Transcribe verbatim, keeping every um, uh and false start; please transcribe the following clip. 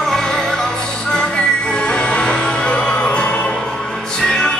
I'll serve you. Till